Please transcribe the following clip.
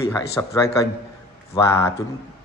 Hãy subscribe kênh và chúng.